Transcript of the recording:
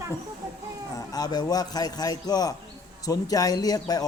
เอาแบบว่าใครๆก็สนใจเรียกไปอ